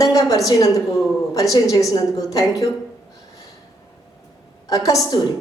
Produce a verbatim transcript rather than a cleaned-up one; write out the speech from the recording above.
అందంగా పరిచయనందుకు పరిచయం చేసినందుకు thank you. Kasturi.